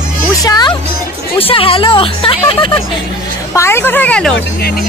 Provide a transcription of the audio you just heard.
উষা, উষা hello. Payel কোথায় গেল?